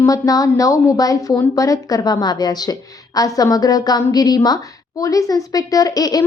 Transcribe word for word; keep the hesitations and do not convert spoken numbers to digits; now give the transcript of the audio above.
કિંમતના નવ mobile phone પરત કરવામાં આવ્યા છે. આ સમગ્ર કામગીરીમાં પોલીસ ઇન્સ્પેક્ટર એ એમ.